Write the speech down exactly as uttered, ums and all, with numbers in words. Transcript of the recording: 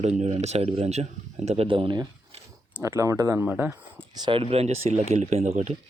చూడండి, side branch ఎంత పెద్దగా ఉన్నాయో అట్లా ఉంటుంది అనమాట. సైడ్ బ్రాంచెస్ ఇళ్ళకి వెళ్ళిపోయింది ఒకటి.